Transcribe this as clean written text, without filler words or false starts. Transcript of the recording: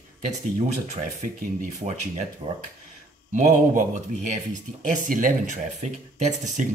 That's the user traffic in the 4G network. Moreover, what we have is the S11 traffic. That's the signal.